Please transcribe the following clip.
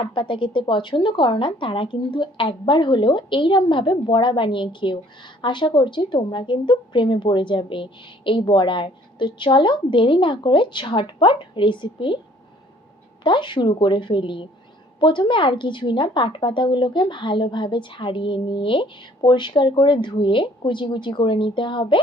পাট পাতা খেতে পছন্দ করো না, তারা কিন্তু একবার হলেও এইরমভাবে বড়া বানিয়ে খেও। আশা করছি তোমরা কিন্তু প্রেমে পড়ে যাবে এই বড়ার। তো চলো দেরি না করে ঝটপট রেসিপিটা শুরু করে ফেলি। প্রথমে আর কিছুই না, পাট পাতাগুলোকে ভালোভাবে ছাড়িয়ে নিয়ে পরিষ্কার করে ধুয়ে কুচি কুচি করে নিতে হবে।